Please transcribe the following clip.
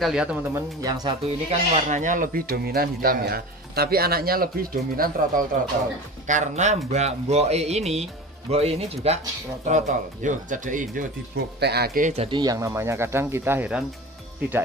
Kita lihat teman-teman, yang satu ini kan warnanya lebih dominan hitam ya. Tapi anaknya lebih dominan trotol-trotol. Karena Mbak Mboke ini juga trotol. Yo cedeki, yo dibuktekake. Jadi yang namanya kadang kita heran tidak.